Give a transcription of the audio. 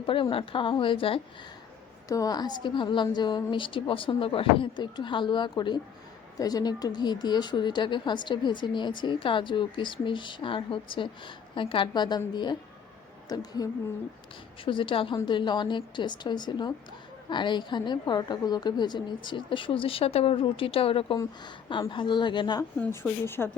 পরে ওনার খাওয়া হয়ে যায়। তো আজকে ভাবলাম যে ও মিষ্টি পছন্দ করে, তো একটু হালুয়া করি। তো এই জন্য একটু ঘি দিয়ে সুজিটাকে ফার্স্টে ভেজে নিয়েছি, কাজু কিশমিশ আর হচ্ছে কাঠবাদাম দিয়ে। তো সুজিটা আলহামদুলিল্লাহ অনেক টেস্ট হয়েছিল। আর এইখানে পরোটাগুলোকে ভেজে নিচ্ছি। তো সুজির সাথে আবার রুটিটা ওরকম ভালো লাগে না সুজির সাথে।